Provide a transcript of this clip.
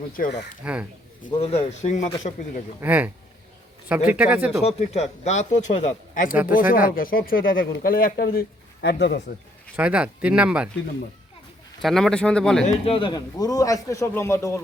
চেওড়া। গরু দেখেন, শিং মাথা সব কিছু দেখেন। হ্যাঁ, সব ঠিকঠাক আছে তো? সব ঠিকঠাক। দাঁতও ছয় দাঁত আজকে। বসে দাঁতও ছয় দাঁত? হালকা, সব ছয় দাঁত গরু, খালি একটা যদি আট দাঁত আছে। ছয় দাঁত, 3 নাম্বার। 3 নম্বর। 4 নাম্বারটা সম্বন্ধে বলেন। এইটাও দেখেন, গরু আজকে সব লম্বা ডবল।